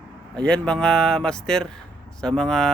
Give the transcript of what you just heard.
Ayan mga master, sa mga